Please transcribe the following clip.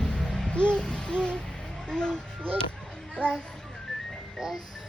Yes.